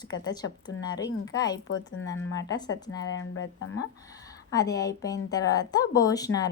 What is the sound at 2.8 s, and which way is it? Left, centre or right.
Speech, centre.